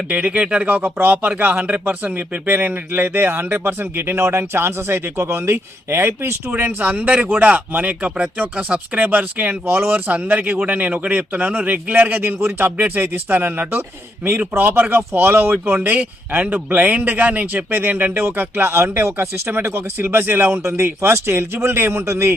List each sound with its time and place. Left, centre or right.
0.1 s speech: right
0.7 s speech: right
6.5 s speech: right
18.7 s speech: right